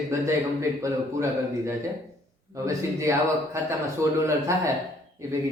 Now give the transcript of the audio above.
બધાય કમ્પ્લીટ પૂરા કરી દીધા છે. હવે સીધી આવક ખાતામાં $100 થાય એ ભેગી.